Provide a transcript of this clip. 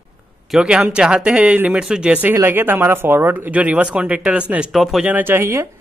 क्योंकि हम चाहते हैं ये लिमिट स्विच जैसे ही लगे तो हमारा फॉरवर्ड जो रिवर्स कॉन्टेक्टर है इसने स्टॉप हो जाना चाहिए।